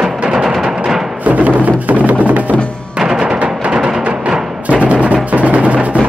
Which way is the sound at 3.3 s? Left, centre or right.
Right.